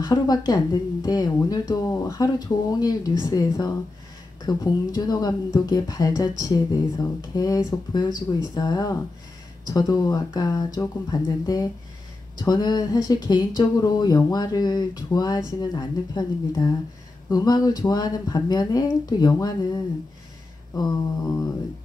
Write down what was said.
하루밖에 안 됐는데 오늘도 하루 종일 뉴스에서 그 봉준호 감독의 발자취에 대해서 계속 보여주고 있어요. 저도 아까 조금 봤는데 저는 사실 개인적으로 영화를 좋아하지는 않는 편입니다. 음악을 좋아하는 반면에 또 영화는